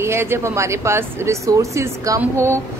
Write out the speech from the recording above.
है जब हमारे पास रिसोर्सेज कम हो।